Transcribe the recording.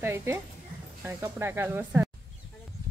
તે અને કપડાં કાલ વરસાદ.